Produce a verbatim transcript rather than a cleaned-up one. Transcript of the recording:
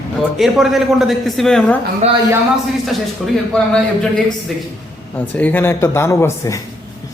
তো এরপরে তাহলে কোনটা দেখতেছি ভাই আমরা? আমরা ইয়ামা সিরিজটা শেষ করি, এরপর আমরা এফজেড এক্স দেখি। আচ্ছা, এখানে একটা দানব আছে।